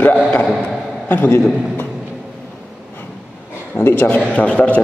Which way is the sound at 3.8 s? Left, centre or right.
Left.